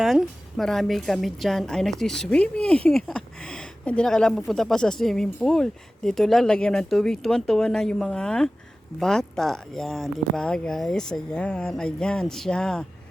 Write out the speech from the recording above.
Marami kami dyan ay nagsiswimming. Hindi na kailangan pupunta pa sa swimming pool. Dito lang, lagyan ng tubig. Tuwan-tuwa na yung mga bata. Yan, di ba guys? Ayan, ayan siya.